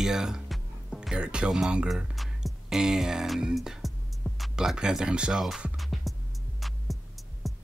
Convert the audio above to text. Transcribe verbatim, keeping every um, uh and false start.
Erik Killmonger, and Black Panther himself.